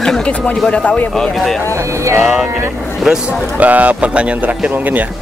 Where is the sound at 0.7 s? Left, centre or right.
Left.